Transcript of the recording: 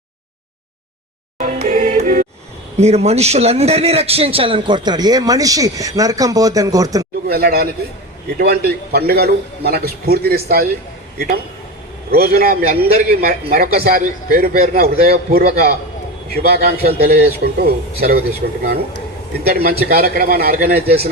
మీరు మనుషులందరినీ రక్షించాలని కోరుతున్నాడు. ఏ మనిషి నరకం పోవద్దని కోరుతున్నాడు. ముందుకు వెళ్ళడానికి ఇటువంటి పండుగలు మనకు స్ఫూర్తినిస్తాయి. ఇటం రోజున మీ అందరికీ మరొకసారి పేరు పేరున హృదయపూర్వక శుభాకాంక్షలు తెలియజేసుకుంటూ సెలవు తీసుకుంటున్నాను. ఇంతటి మంచి కార్యక్రమాన్ని ఆర్గనైజ్ చేసిన.